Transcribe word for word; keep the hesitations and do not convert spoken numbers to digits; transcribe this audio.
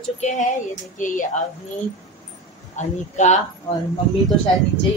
चुके हैं। ये देखिए, ये अवनी, अनिका और मम्मी तो शायद नीचे ही।